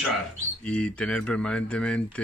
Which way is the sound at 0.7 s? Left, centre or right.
Centre.